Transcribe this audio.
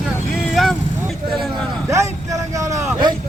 CM Jai Telangana.